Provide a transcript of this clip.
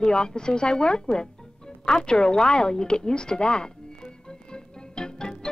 The officers I work with. After a while, you get used to that.